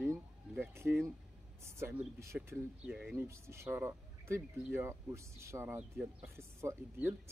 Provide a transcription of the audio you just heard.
لكن تستعمل بشكل يعني باستشاره طبية واستشاره ديال الاخصائي ديال.